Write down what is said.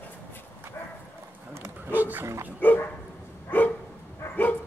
That was a precious angel.